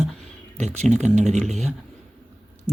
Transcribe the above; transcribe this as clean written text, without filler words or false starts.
ದಕ್ಷಿಣ ಕನ್ನಡ ಜಿಲ್ಲೆಯ.